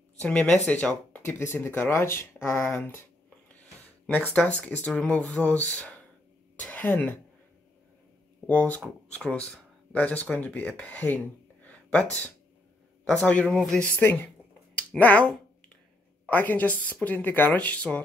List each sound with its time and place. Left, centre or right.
0.2 s speech: centre
1.2 s speech: left
4.1 s speech: left
8.5 s speech: centre
13.8 s speech: left
16.3 s speech: left